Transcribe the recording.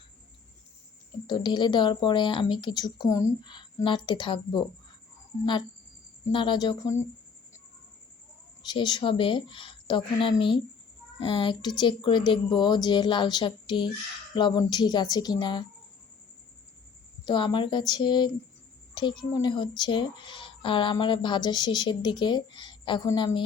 তো ঢেলে দেওয়ার পরে আমি কিছুক্ষণ নাড়তে থাকবো। নাড়া যখন শেষ হবে তখন আমি একটু চেক করে দেখব যে লাল শাকটি লবণ ঠিক আছে কি না। তো আমার কাছে ঠিকই মনে হচ্ছে। আর আমার ভাজার শেষের দিকে এখন আমি।